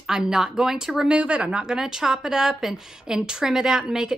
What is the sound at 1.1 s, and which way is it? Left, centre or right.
A woman's voice, right.